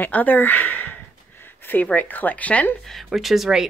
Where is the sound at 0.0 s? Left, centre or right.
Left.